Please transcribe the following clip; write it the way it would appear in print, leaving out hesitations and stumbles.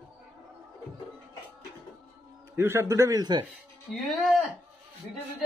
User দুটো মিলছে। দুটো।